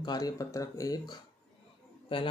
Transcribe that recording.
कार्यपत्रक 1। पहला।